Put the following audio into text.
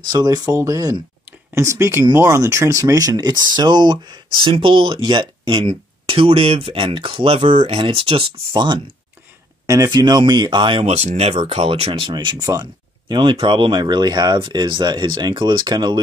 So they fold in. And speaking more on the transformation, it's so simple yet intuitive and clever, and it's just fun. And if you know me, I almost never call a transformation fun. The only problem I really have is that his ankle is kind of loose.